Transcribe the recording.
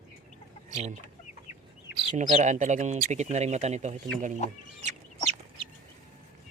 Ayan. Kasi nakaraan talagang pikit na rin mata nito. Ito magaling na.